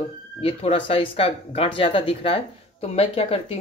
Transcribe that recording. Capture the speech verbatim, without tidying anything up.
ये थोड़ा सा इसका गांठ ज़्यादा दिख रहा है, तो मैं क्या करती हूँ।